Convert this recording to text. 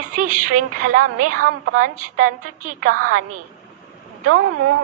इसी श्रृंखला में हम पंचतंत्र की कहानी दो मुंह।